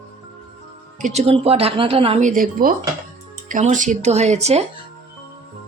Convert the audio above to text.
কিছুক্ষণ পর ঢাকনাটা নামিয়ে দেখব কেমন সিদ্ধ হয়েছে।